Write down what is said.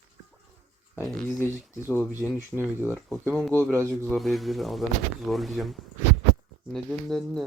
Yani izleyici kitlesi olabileceğini düşündüğüm videolar. Pokemon Go birazcık zorlayabilir ama ben zorlayacağım. Neden?